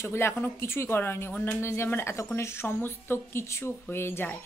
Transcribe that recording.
সেগুলো এখনও কিছুই করা হয়নি। অন্যান্য যে আমার এতক্ষণে সমস্ত কিছু হয়ে যায়।